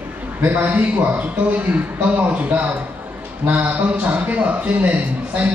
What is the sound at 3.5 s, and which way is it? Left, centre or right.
A man's voice, right.